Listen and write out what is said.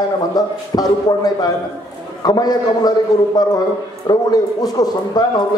भन्दा थारू पढ्नै पाएन, कमैया कमलरीको रूपमा रह्यो र उसले उसको सन्तानहरूले।